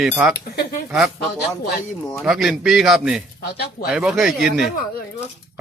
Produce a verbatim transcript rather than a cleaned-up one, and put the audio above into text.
นี่พักพัก เขาจะขวด พักลิ้นปี้ครับนี่ เขาจะขวด ไอ้บ่เคยกินนี่ เอื่นอยู่